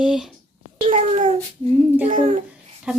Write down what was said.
দেখো।